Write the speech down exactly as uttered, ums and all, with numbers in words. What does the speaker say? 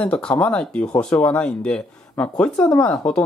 噛まないっていう保証はないんで、まあ、こいつはまあほとんど。